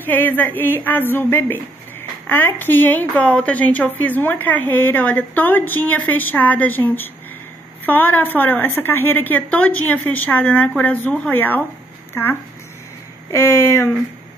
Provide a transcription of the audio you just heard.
Turquesa e azul bebê. Aqui em volta, gente, eu fiz uma carreira, olha, todinha fechada, gente. Fora, fora, essa carreira aqui é todinha fechada na cor azul royal, tá?